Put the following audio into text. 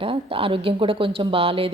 ఆరోగ్యం కూడా కొంచెం బాగాలేదు.